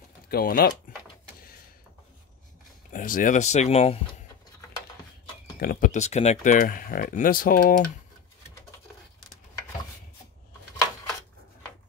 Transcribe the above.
Going up. There's the other signal. Gonna put this connector right in this hole.